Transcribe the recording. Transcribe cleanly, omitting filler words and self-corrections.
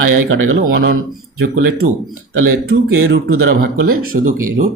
I I কাটা গেল, one one যোগ করলে টু। তাহলে টুকে রুট টু দ্বারা ভাগ করলে শুধু কি? রুট।